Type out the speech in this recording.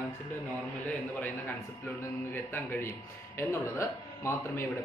Normal എന്ന് പറയുന്ന കൺസെപ്റ്റിലോട്ട് നിങ്ങൾക്ക് എത്താൻ കഴിയും എന്നുള്ളത് മാത്രമേ ഇവിടെ.